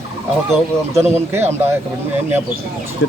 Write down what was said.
আহত জনগণকে আমরা একেবারে নিরাপদ।